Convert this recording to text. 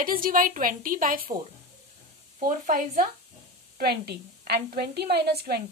Let us divide 20 by 4. 4 5s are 20 and 20 minus 20.